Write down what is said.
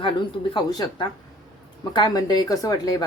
घालून तुम्ही खाऊ शकता. मग काय मंडळी, कसं वाटलं हे?